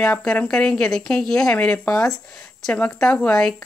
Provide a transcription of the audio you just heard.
आप गर्म करेंगे। देखें ये है मेरे पास चमकता हुआ एक।